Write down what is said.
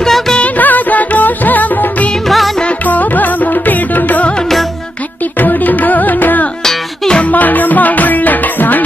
வேண்டாத ரோஷமும் வீமான கோபமும் விடுங்கோனா, கட்டி புடிங்கோனா, எம்மா எம்மா உள்ள நான்.